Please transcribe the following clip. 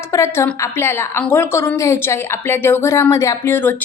प्रथम आपल्याला आंघोळ करून घ्यायची आहे. आपल्या देवघरामध्ये आपली रोजची.